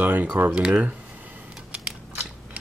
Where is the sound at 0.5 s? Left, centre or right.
Centre.